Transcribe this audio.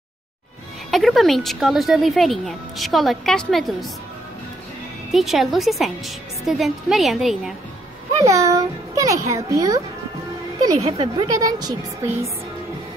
Agrupamento de Escolas da Oliveirinha, Escola Castro Matoso. Teacher Lucy Santos, student Maria Andreina. Hello, can I help you? Can you have a burger and chips, please?